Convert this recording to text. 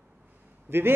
Vivek.